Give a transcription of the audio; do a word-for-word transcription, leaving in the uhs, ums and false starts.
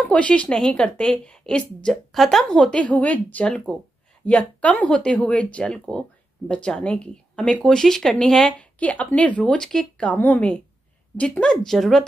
कोशिश नहीं करते इस खत्म होते हुए जल को या कम होते हुए जल को बचाने की। हमें कोशिश करनी है कि अपने रोज के कामों में जितना जरूरत।